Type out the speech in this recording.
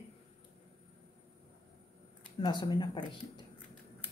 Más o menos parejito.